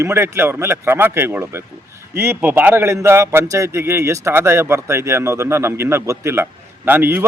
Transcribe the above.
Immediately ಅವ್ರ ಮೇಲೆ ಕ್ರಮ ಕೈಗೊಳ್ಳಬೇಕು. ಈ ಬಾರಗಳಿಂದ ಪಂಚಾಯತಿಗೆ ಎಷ್ಟು ಆದಾಯ ಬರ್ತಾ ಇದೆ ಅನ್ನೋದನ್ನು ನಮಗಿನ್ನ ಗೊತ್ತಿಲ್ಲ. ನಾನು.